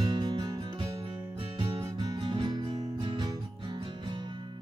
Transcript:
(no speech)